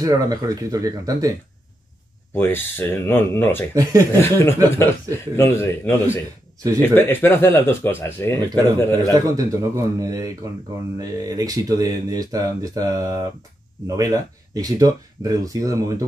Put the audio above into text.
Ser ahora mejor escritor que cantante? Pues no, no lo sé. No lo sé, no lo sé. Sí, espero hacer las dos cosas, ¿eh? Claro, pero estás contento, ¿no? Con el éxito de esta novela. Éxito reducido de momento.